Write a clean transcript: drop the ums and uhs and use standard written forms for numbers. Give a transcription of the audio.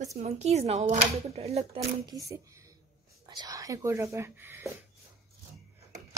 बस मंकीज ना हो वहाँ, मेरे को डर लगता है मंकी से। अच्छा, एक और रबर।